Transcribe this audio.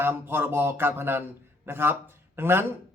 ามพรบการพนันนะครับ ดังนั้น